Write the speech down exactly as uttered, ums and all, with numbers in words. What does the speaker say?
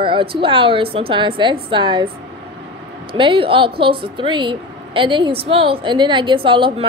or two hours sometimes to exercise, maybe all close to three, and then he smokes, and then I gets all over my